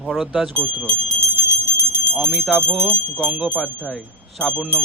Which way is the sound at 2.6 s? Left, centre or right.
Right.